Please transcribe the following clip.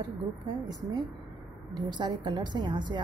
Group है, इसमें ढेर सारे कलर्स हैं। यहाँ से।